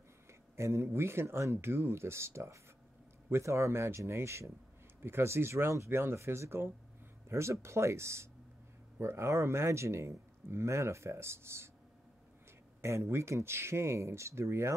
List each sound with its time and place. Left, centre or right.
0.3 s speech: right
12.8 s speech: right